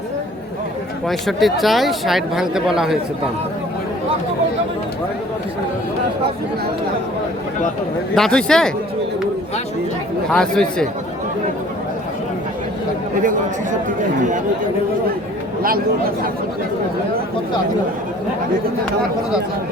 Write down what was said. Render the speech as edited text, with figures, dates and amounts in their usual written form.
65 চাই, 60 ভাঙতে বলা হয়েছে দাম। দাঁত হইছে? হাঁস হইছে।